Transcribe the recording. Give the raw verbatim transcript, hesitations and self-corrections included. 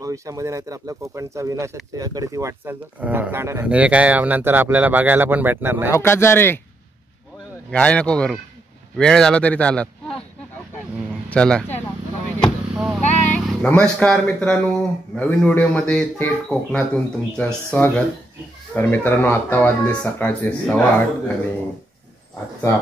भविष्यामध्ये नाहीतर आपल्या कोकणचा विनाशाच्याकडे ती वाटचाल जाणार आहे. आणि हे काय नंतर आपल्याला बघायला पण भेटणार नाही. अवकाश जा रे, गाय नको करू, वेळ झाला तरी चालत. हम्म, चला. बाय. नमस्कार मित्रांनो, नवीन व्हिडिओमध्ये थेट कोकणातून तुमचं स्वागत. तर मित्रांनो, आता वाजले सकाळचे सव्वा आठ आणि आजचा.